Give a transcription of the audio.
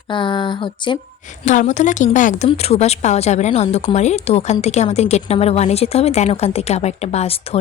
হচ্ছে ধর্মতলা কিংবা একদম থ্রু বাস পাওয়া যাবে না নন্দকুমারের। তো ওখান থেকে আমাদের গেট নাম্বার 1-এ যেতে হবে, দেন ওখান থেকে আবার একটা বাস ধরে।